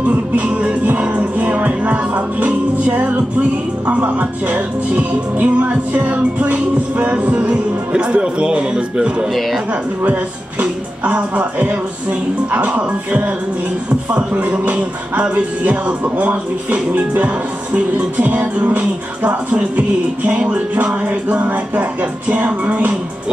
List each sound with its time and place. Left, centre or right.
0.5 s music: right
7.9 s speech: right
10.6 s music: right
13.8 s speech: right
14.5 s music: right
21.3 s speech: right
22.7 s music: right